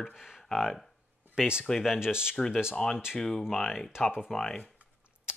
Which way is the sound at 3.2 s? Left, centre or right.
Centre.